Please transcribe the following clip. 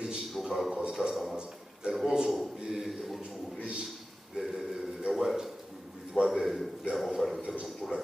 Reach local customers and also be able to reach the world with what they are offering in terms of products.